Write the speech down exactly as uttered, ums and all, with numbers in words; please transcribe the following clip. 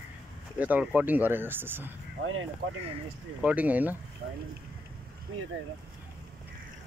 यताबाट कटिङ गरे जस्तो छ। होइन होइन, कटिङ होइन, यस्तै हो। कटिङ होइन। होइन, यता हेर।